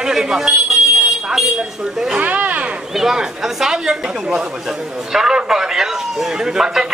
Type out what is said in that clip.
அந்த சாவி எடுத்து. செல்லூர் பகுதியில்.